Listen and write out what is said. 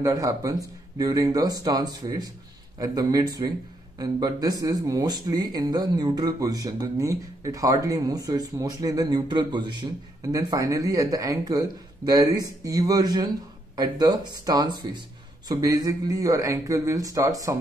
That happens during the stance phase at the mid swing, but this is mostly in the neutral position. The knee, it hardly moves, so it's mostly in the neutral position. And then finally at the ankle, there is eversion at the stance phase. So basically your ankle will start